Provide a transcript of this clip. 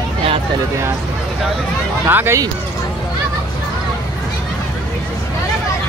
यहाँ से लेते हैं, यहाँ से। कहाँ गई?